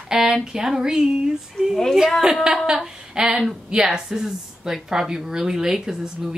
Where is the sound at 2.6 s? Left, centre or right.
Centre.